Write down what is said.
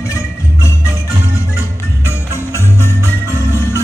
(no speech)